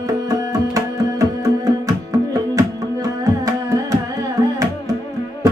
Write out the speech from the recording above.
Renga.